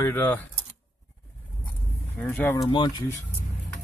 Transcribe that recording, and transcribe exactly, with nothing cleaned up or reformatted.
Uh, Claire's having her munchies.